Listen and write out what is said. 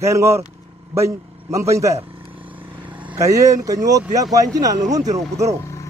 Kɛn Ŋɔ̈ɔ̈r, bɛ̈ny, manh bɛ̈ny thɛɛr. Ka yen ke nyuɔɔth bï a kuany cïn an ruɔ̈n 27.